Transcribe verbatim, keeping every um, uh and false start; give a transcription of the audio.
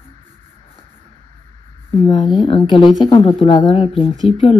Vale, aunque lo hice con rotulador al principio.